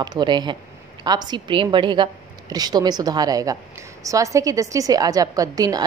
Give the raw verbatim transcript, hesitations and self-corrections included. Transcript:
हो रहे हैं। आपसी प्रेम बढ़ेगा, रिश्तों में सुधार आएगा। स्वास्थ्य की दृष्टि से आज आपका दिन।